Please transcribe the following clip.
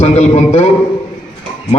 సంకల్పంతో.